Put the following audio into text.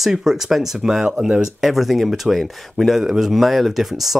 Super expensive mail, and there was everything in between. We know that there was mail of different